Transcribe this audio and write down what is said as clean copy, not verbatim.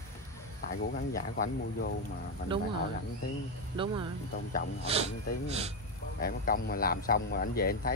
Tại của khán giả của ảnh mua vô mà mình phải hỏi ảnh tiếng. Đúng rồi. Mình tôn trọng hỏi ảnh tiếng để mất công mà làm xong mà ảnh về anh thấy.